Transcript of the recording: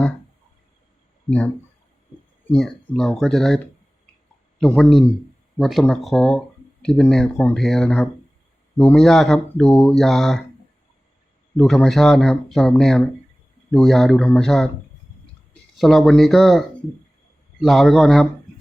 เนี่ย เราก็จะได้ หลวงพ่อนินวัดสำนักค้อที่เป็นแนวของแท้แล้วนะครับ ดูไม่ยากครับ ดูยา ดูธรรมชาตินะครับสำหรับแนว ดูยาดูธรรมชาติ สำหรับวันนี้ก็ ลาไปก่อนนะครับ